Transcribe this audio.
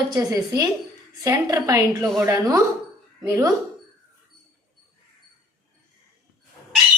వచ్చేసేసి సెంటర్ పాయింట్లో కూడాను మీరు.